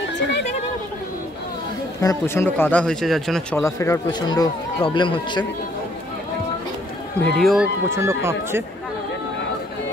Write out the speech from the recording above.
এখানে প্রচণ্ড কাদা হয়েছে, যার জন্য চলাফেরার প্রচণ্ড প্রবলেম হচ্ছে, ভিডিও প্রচণ্ড কাঁপছে।